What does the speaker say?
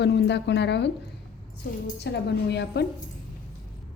बनवून दाखवणार आहोत. सो चला बनवूया आपण.